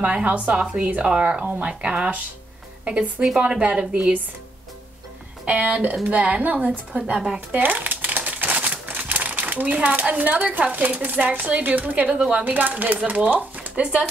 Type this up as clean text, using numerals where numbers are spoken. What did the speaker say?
How soft these are. Oh my gosh. I could sleep on a bed of these. And then let's put that back there. We have another cupcake. This is actually a duplicate of the one we got visible. This does